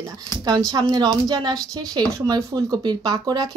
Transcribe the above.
না, কারণ সামনে রমজান আসছে, সেই সময় ফুলকপির পাকোড়া।